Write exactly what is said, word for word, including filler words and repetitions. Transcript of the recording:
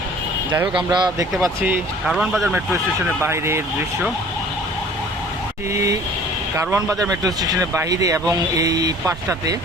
যাই হোক, আমরা দেখতে পাচ্ছি কারওয়ান বাজার মেট্রো স্টেশনের বাইরের দৃশ্য। কারওয়ান বাজার মেট্রো স্টেশনের বাইরে এবং এই পাশটাতে।